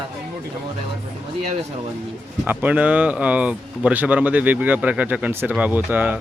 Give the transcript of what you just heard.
त्यामुळे रविवार पेठेमध्ये यावे सर्वांनी. आपण वर्षभरामध्ये वेगवेगळ्या प्रकारच्या कन्सेप्ट राबवता.